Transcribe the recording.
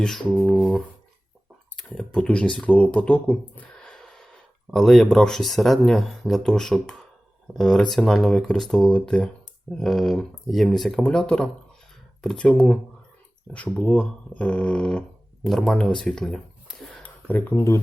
Більшу потужність світлового потоку. Але я брав щось середнє для того, щоб раціонально використовувати ємність акумулятора, при цьому, щоб було нормальне освітлення. Рекомендую.